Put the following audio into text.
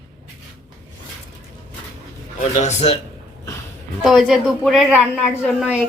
ওটা আছে। তো ওই যে দুপুরের রান্নার জন্য।